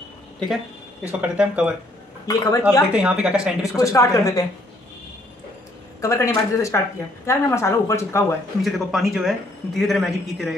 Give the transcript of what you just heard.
ठीक है, इसको कर देते हैं हम कवर। ये कवर किया, देखते हैं यहाँ पे क्या क्या साइंटिफिक इसको स्टार्ट कर देते हैं। कवर करने के बाद जैसे स्टार्ट किया, यार मेरा मसाला ऊपर चिपका हुआ है। नीचे देखो पानी जो है धीरे धीरे मैगी पीते रहे।